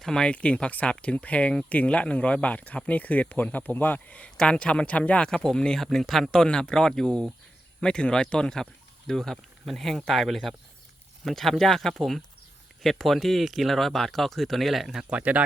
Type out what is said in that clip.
ทำไมกิ่งผักสาบถึงแพงกิ่งละ 100 บาทครับนี่คือเหตุผลครับผมว่าการชำมันชำยากครับผมนี่ครับ1,000 ต้นครับรอดอยู่ไม่ถึง100ต้นครับ ดูครับมันแห้งตายไปเลยครับ มันชำยากครับผม เหตุผลที่กิ่งละ100 บาทก็คือตัวนี้แหละนะกว่าจะได้